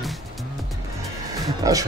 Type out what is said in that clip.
Ech.